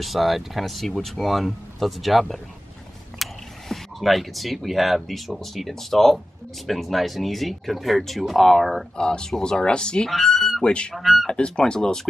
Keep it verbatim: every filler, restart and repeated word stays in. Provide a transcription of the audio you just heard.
Side to kind of see which one does the job better. So now you can see we have the swivel seat installed. It spins nice and easy compared to our uh, Swivelz R S seat, which at this point is a little squeaky.